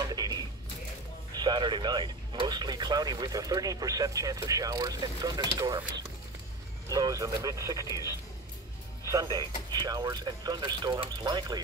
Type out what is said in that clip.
80. Saturday night, mostly cloudy with a 30% chance of showers and thunderstorms. Lows in the mid-60s. Sunday, showers and thunderstorms likely.